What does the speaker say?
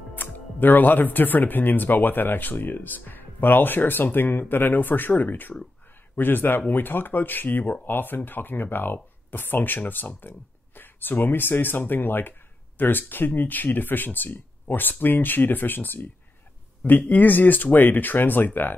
There are a lot of different opinions about what that actually is, but I'll share something that I know for sure to be true, which is that when we talk about qi, we're often talking about the function of something. So when we say something like there's kidney qi deficiency or spleen qi deficiency, the easiest way to translate that